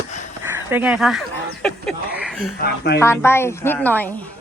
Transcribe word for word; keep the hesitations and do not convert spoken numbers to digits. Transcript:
เป็นไงคะ ผ่านไปนิดหน่อย